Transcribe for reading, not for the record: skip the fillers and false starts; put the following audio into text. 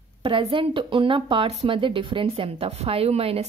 Present ఉన్న parts మధ్య difference ఎంత? 5 మైనస్.